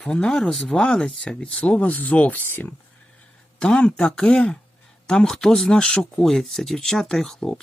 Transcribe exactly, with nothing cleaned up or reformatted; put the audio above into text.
Вона розвалиться від слова зовсім. Там таке, там хто зна що коїться, дівчата і хлопці.